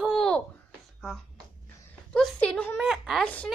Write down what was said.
हो। हाँ, तो सिनोह में ऐश।